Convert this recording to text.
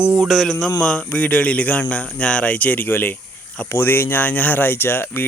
കൂടുതലും നമ്മ വീടുകളിൽ കാണുന്ന ഞായറാഴ്ച ആയിരിക്കും അല്ലേ? അപ്പോൾ ഇതേ ഞാൻ ഞായറാഴ്ച.